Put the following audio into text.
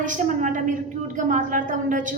ఇష్టం అనమాట. మీరు క్యూట్గా మాట్లాడుతూ ఉండొచ్చు.